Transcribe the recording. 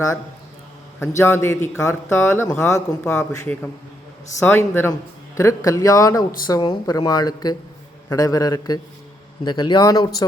5ஆம் தேதி கார்த்தால மகா கும்பாபிஷேகம், சாயந்தரம் திருக்கல்யாண உற்சவமும் பெருமாளுக்கு நடைபெற இருக்கு. இந்த கல்யாண உற்சவ.